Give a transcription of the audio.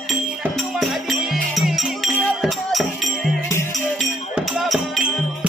உனக்கு மதி.